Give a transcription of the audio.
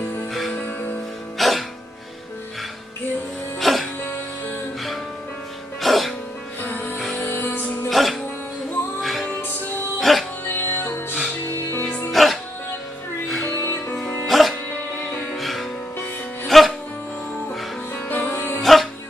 Again. Has no one told you she's not breathing? Hello, I am.